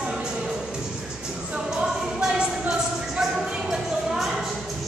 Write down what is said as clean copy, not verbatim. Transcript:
So walk in place, the most important thing with the lunge.